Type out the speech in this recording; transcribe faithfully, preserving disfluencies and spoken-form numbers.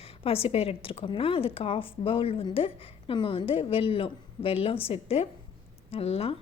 பாசிப்பயிறு எடுத்துருக்கோம்னா அதுக்கு of bowl வந்து நம்ம வந்து வெல்லம் வெல்லம் சேர்த்து நல்லா.